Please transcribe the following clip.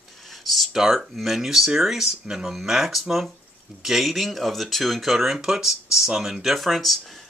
Start menu series, minimum maximum, gating of the two encoder inputs, sum and difference.